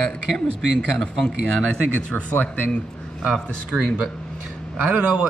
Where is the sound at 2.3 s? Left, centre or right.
Left.